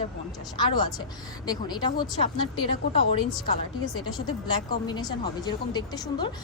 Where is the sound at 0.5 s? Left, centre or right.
Centre.